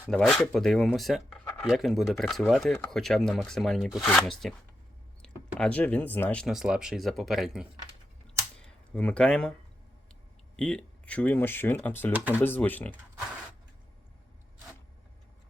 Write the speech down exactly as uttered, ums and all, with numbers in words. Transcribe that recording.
Давайте подивимося, як він буде працювати хоча б на максимальній потужності. Адже він значно слабший за попередній. Вмикаємо і чуємо, що він абсолютно беззвучний.